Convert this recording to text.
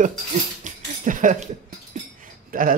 تعال.